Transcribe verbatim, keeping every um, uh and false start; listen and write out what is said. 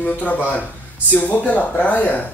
Meu trabalho. Se eu vou pela praia,